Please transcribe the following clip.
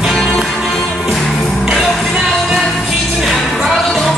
Looking at him at the kitchen and Roger don't.